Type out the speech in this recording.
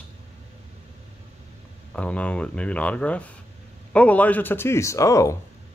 I don't know, maybe an autograph? Oh, Elijah Tatis. Oh.